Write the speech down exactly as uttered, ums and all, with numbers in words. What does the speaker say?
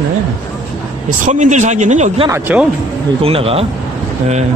네. 서민들 살기는 여기가 낫죠. 이 동네가. 예.